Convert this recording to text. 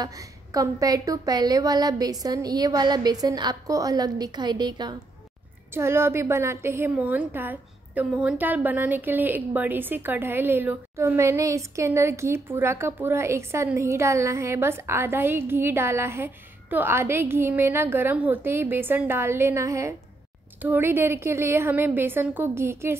Compare to पहले वाला बेसन, ये वाला बेसन आपको अलग दिखाई देगा। चलो अभी बनाते हैं मोहनथाल। तो मोहनथाल बनाने के लिए एक बड़ी सी कढ़ाई ले लो। तो मैंने इसके अंदर घी पूरा का पूरा एक साथ नहीं डालना है, बस आधा ही घी डाला है। तो आधे घी में ना गर्म होते ही बेसन डाल लेना है। थोड़ी देर के लिए हमें बेसन को घी के